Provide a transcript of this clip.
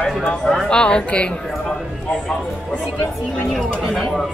Oh, okay. As you can see, when you open it,